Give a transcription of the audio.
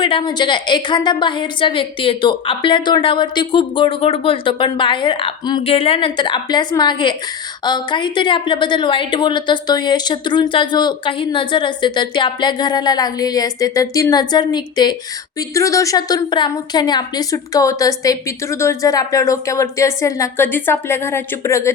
पीडा म्हणजे काय, एखादा बाहेरचा व्यक्ती येतो, आपल्या तोंडावरती खूप गोड गोड बोलतो, पण बाहेर गेल्यानंतर आपल्याच मागे काहीतरी आपल्याबद्दल वाईट बोलत असतो. हे शत्रूंचा जो काही नजर असते तर ती आपल्या घराला लागलेली असते, तर ती नजर निघते. पितृदोषातून प्रामुख्याने आपली सुटका होत असते. पितृदोष जर आपल्या डोक्यावरती असेल ना, कधीच आपल्या घराची प्रगती.